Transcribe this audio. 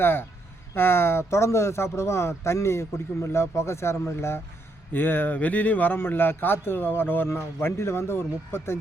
தொடர்ந்து சாப்பிடுவோம். தண்ணி குடிக்க முடியல, புகை சேர முடியல, வெளியிலையும் வர முடியல. காற்று ஒரு வண்டியில் வந்து ஒரு 35.